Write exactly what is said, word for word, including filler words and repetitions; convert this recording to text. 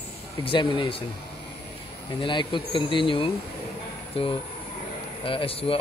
Examination. And then I could continue to uh, S dua.